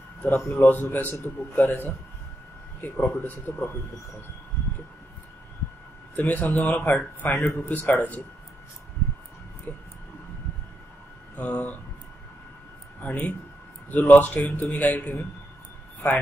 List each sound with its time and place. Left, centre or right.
0.3 s a man's voice: left
6.1 s a man's voice: left
9.7 s a sound: left
11.3 s a man's voice: left
13.0 s a man's voice: left